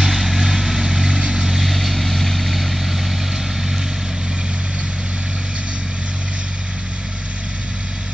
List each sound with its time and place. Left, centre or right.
0.0 s vehicle: centre
0.8 s vehicle: right
1.5 s vehicle: centre